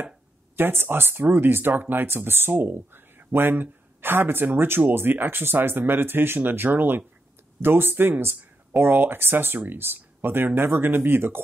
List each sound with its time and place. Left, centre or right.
0.6 s speech: right